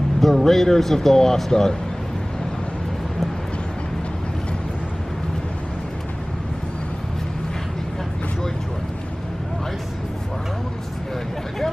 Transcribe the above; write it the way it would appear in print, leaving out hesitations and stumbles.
The Raiders of the Lost Ark. Happy, happy, joy, joy. I see flowers today. I never